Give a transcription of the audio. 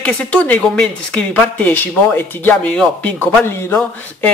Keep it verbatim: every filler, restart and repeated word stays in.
Perché se tu nei commenti scrivi partecipo e ti chiami, no, Pinco Pallino, eh,